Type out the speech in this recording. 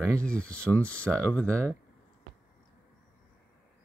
Strange as if the sun's sat over there.